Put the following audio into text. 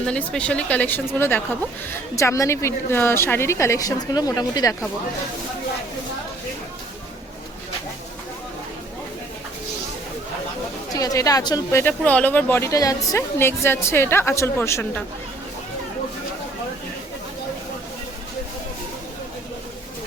Jamdani specially কালেকশনসগুলো দেখাবো, জামদানি শাড়িরই কালেকশনসগুলো মোটামুটি দেখাবো। ঠিক আছে, এটা আঁচল, এটা পুরো অল ওভার বডিটা যাচ্ছে। নেক্সট যাচ্ছে এটা আঁচল পোর্শনটা।